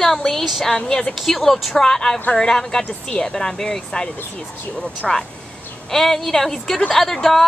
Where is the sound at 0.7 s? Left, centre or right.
Centre.